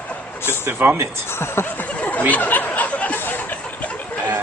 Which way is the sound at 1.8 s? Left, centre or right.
Left.